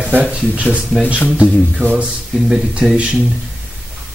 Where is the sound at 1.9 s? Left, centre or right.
Centre.